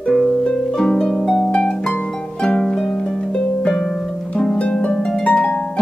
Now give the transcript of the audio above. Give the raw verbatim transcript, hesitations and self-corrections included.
(no speech)